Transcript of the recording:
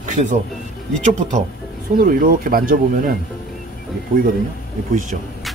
그래서 이쪽부터 손으로 이렇게 만져보면은 이게 보이거든요. 이게 보이시죠?